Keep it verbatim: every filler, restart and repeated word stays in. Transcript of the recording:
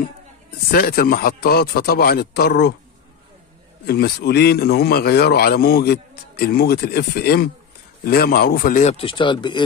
ساءت المحطات، فطبعا اضطروا المسؤولين ان هم يغيروا على موجة الموجة ال إف إم اللي هي معروفة، اللي هي بتشتغل ب.